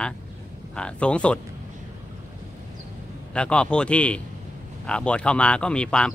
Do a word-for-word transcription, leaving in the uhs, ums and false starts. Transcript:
สูงสุด แล้วก็ผู้ที่ บวชเข้ามาก็มีความ